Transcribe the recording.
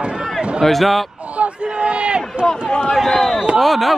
No, he's not. Oh, no.